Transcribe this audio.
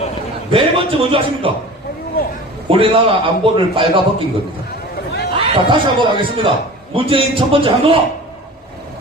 네 번째 뭔지 아십니까? 우리나라 안보를 빨가벗긴 겁니다. 자, 다시 한번 하겠습니다. 문재인 첫 번째 한 거.